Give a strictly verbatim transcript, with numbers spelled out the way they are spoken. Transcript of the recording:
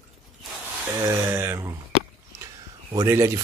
É, orelha de